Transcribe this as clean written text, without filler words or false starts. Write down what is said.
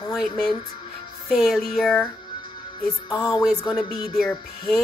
Disappointment, failure is always going to be there. Pain.